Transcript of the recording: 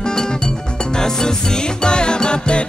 Na susi mbaya.